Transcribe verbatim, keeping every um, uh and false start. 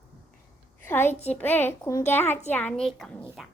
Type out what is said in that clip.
저희 집을 공개하지 않을 겁니다.